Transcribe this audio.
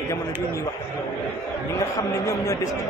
Jamono bi ñuy wax ak yow, ñi nga xam ne ñoom ñoo des ci.